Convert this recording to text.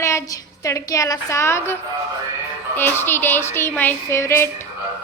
اج تڑکے والا ساگ، tasty tasty, my favourite.